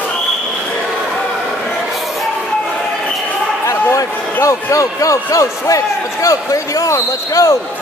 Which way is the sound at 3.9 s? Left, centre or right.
Left.